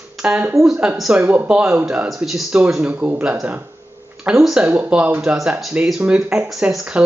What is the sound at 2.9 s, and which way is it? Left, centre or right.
Speech, right.